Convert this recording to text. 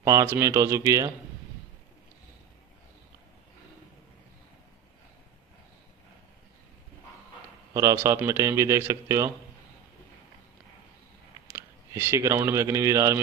5 minute हो चुकी है। और आप साथ में टाइम भी देख सकते हो। इसी ग्राउंड में अग्निवीर आर्मी।